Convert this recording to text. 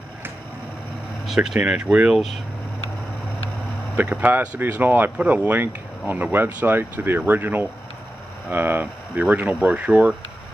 16-inch wheels. The capacities and all, I put a link on the website to the original brochure.